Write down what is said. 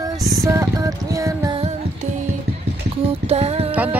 Saatnya nanti ku tak.